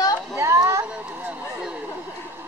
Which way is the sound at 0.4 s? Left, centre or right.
Right.